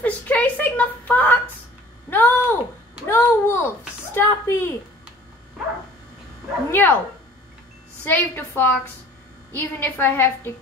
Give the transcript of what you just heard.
Is chasing the fox! No! No, wolf! Stop it! No! Save the fox, even if I have to.